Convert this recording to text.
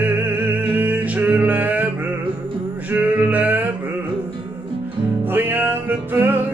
Je l'aime, rien ne peut.